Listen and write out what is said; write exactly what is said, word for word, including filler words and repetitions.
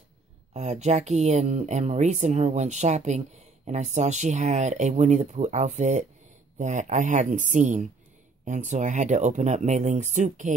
Uh, Jackie and, and Maurice and her went shopping, and I saw she had a Winnie the Pooh outfit that I hadn't seen. And so I had to open up Mayling's suitcase.